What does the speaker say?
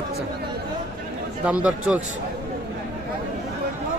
আচ্ছা, দাম দর চলছে।